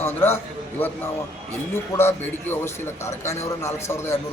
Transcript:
ಅಂದ್ರೆ ಇವತ್ತು ನಾವು ಎಲ್ಲೂ ಕೂಡ ಬೇಡಿಕೆ ಅವಶ್ಯ ಇಲ್ಲ. ಕಾರ್ಖಾನೆಯವರ 4200.